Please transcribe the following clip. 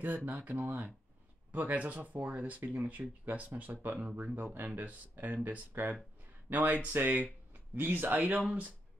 Good, not gonna lie. But guys, that's all for this video. Make sure you guys smash like button, ring bell, and subscribe. Now I'd say these items.